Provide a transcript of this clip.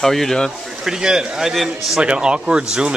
How are you doing? Pretty good. I didn't. It's like an awkward Zoom.